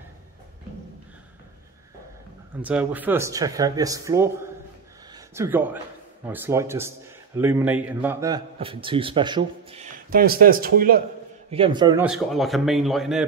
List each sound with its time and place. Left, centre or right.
2.6 s a man's voice: centre; by 11.0 s right
11.5 s a man's voice: centre
12.1 s a man's voice: centre